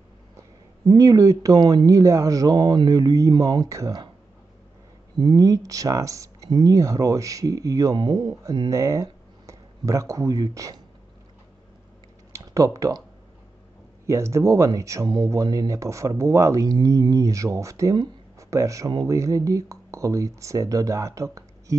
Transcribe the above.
Ni le temps, ni l'argent ne lui manquent. Ні час, ні гроші йому не бракують. Тобто, я здивований, чому вони не пофарбували ні-ні жовтим в першому вигляді, коли це додаток.